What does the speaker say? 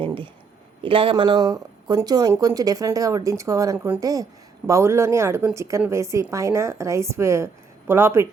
అండి. ఇలాగ మనం ఇంకొంచెం డిఫరెంట్గా వడ్డించుకోవాలనుకుంటే బౌల్లోని అడుగున చికెన్ వేసి పైన రైస్ పులావ్ పెట్టి.